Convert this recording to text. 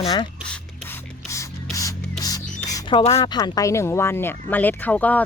นะ เพราะว่าผ่านไป1วันเนี่ยเมล็ดเขาก็